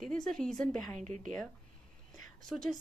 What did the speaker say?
There is a reason behind it, dear. So just.